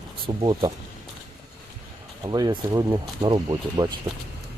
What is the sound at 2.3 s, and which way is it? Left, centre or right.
Speech, centre.